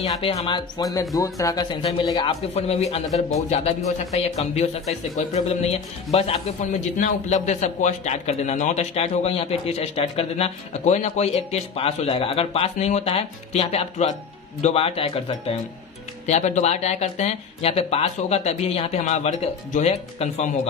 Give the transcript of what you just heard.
यहाँ पे हमारे फ़ोन में दो तरह का सेंसर मिलेगा। आपके फ़ोन में भी अंदर बहुत ज़्यादा भी हो सकता है या कम भी हो सकता है, इससे कोई प्रॉब्लम नहीं है। बस आपके फ़ोन में जितना उपलब्ध है सबको स्टार्ट कर देना। Not start होगा यहाँ पे टेस्ट स्टार्ट कर देना, कोई ना कोई एक टेस्ट पास हो जाएगा। अगर पास नहीं होता है तो यहाँ पे आप दोबारा ट्राई कर सकते हैं। तो यहाँ पे दोबारा ट्राई करते हैं, यहाँ पे पास होगा तभी यहाँ पे हमारा वर्क जो है कंफर्म होगा।